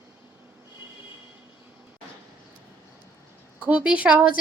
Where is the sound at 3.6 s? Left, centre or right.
Centre.